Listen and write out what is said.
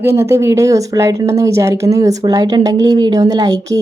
ഇന്നത്തെ video useful ആയിട്ടുണ്ടെന്ന് വിചാരിക്കുന്നു. Useful ആയിട്ടുണ്ടെങ്കിൽ ഈ വീഡിയോ ഒന്ന് ലൈക്ക്.